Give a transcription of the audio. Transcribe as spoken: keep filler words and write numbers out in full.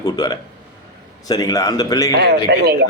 கூட்டு வரேன், சரிங்களா? அந்த பிள்ளைகள் ஆ, சரிங்க ஐயா.